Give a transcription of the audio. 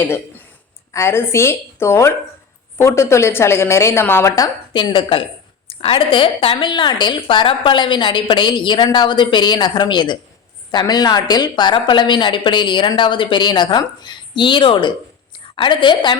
எது? அரிசி, தோல், பூட்டு தொழிற்சாலைகள் நிறைந்த மாவட்டம் திண்டுக்கல். அடுத்து தமிழ்நாட்டில் பரப்பளவின் அடிப்படையில் இரண்டாவது பெரிய நகரம் எது? தமிழ்நாட்டில் பரப்பளவின் அடிப்படையில் இரண்டாவது பெரிய நகரம் ஈரோடு. அடுத்து.